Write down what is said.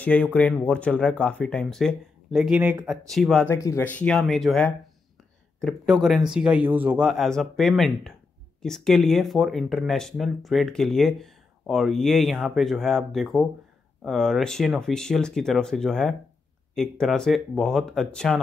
Russia Ukraine war चल रहा है काफ़ी टाइम से, लेकिन एक अच्छी बात है कि रशिया में जो है क्रिप्टो करेंसी का यूज़ होगा as a payment, किसके लिए, for international trade के लिए। और ये यहाँ पे जो है आप देखो रशियन ऑफिशियल्स की तरफ से जो है एक तरह से बहुत अच्छा।